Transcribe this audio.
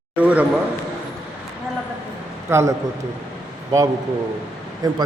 ఊరమ్మా? రాళ్ళకొత్తూరు. బాబుకు ఏం?